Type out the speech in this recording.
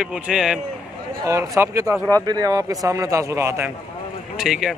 पूछे हैं और सबके तासुरात भी ले आपके सामने तासुरात हैं, ठीक है।